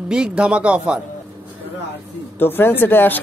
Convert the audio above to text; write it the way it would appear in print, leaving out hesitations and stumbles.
Big ধামাকা offer. তো friends, এটা অ্যাশ।